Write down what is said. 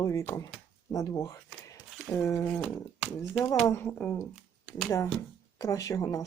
Чоловіком на двох. Взяла для кращого настрою.